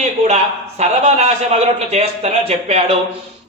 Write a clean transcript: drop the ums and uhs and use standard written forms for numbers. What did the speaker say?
కూడా సర్వనాశమగినట్లు చేస్తానని చెప్పాడు.